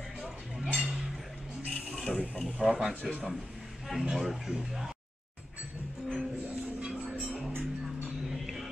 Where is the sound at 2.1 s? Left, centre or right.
Centre.